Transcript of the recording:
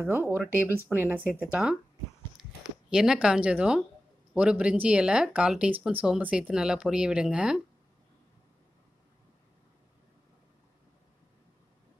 அதுவும் 1 table spoon எண்ணெய் சேர்த்துக்கலாம். எண்ணெய் காஞ்சதும் ஒரு பிரிஞ்சி இலை, 1/4 டீஸ்பூன் சோம்பு சேர்த்து நல்லா பொரிய விடுங்க.